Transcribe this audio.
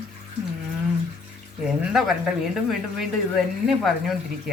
എന്താ പറയണ്ട, വീണ്ടും വീണ്ടും വീണ്ടും ഇത് തന്നെ പറഞ്ഞുകൊണ്ടിരിക്കുക.